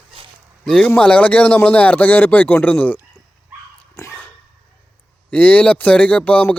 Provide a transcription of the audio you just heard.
ഈ മലകളൊക്കെയാണ് നമ്മൾ നേരത്തെ കയറി പോയിക്കൊണ്ടിരുന്നത്. ഈ ലെഫ്റ്റ് സൈഡിൽ ഇപ്പോൾ നമുക്ക്.